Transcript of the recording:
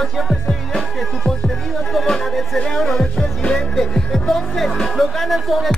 Siempre es evidente, su contenido es como la del cerebro del presidente. Entonces, lo ganan sobre el